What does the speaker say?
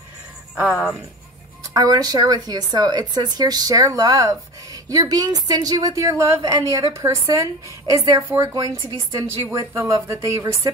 I want to share with you. So it says here, share love. You're being stingy with your love, and the other person is therefore going to be stingy with the love that they